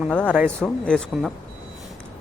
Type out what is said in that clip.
కదా, రైస్ వేసుకుందాం.